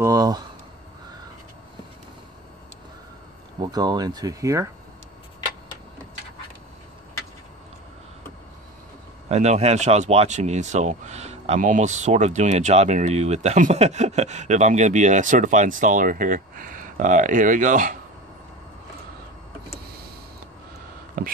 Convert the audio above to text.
We'll go into here. I know Hansshaw is watching me, so I'm almost sort of doing a job interview with them if I'm going to be a certified installer here. All right, here we go. I'm